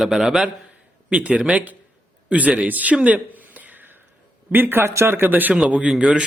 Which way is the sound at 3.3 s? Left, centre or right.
Right.